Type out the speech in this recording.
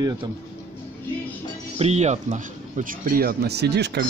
Этом приятно, очень приятно. Сидишь, как